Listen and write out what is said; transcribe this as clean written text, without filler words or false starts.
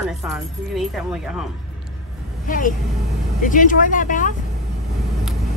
Harness on. You're gonna eat that when we get home. Hey, did you enjoy that bath?